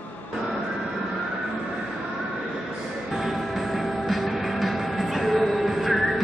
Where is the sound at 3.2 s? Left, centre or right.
Centre.